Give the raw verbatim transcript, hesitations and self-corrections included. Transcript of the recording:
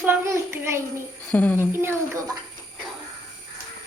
ഇട്ട് കഴിഞ്ഞ് ഇനി നമുക്ക്.